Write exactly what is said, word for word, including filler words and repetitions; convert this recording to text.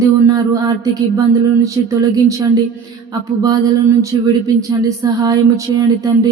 ఉన్నారు. ఆర్థిక ఇబ్బందుల నుంచి తొలగించండి, అప్పు బాధల నుంచి విడిపించండి, సహాయము చేయండి తండ్రి.